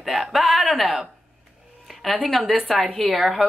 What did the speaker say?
That. But I don't know. And I think on this side here,